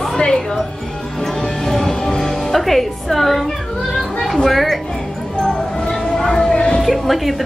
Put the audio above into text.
There you go. Okay, so we're keep looking at the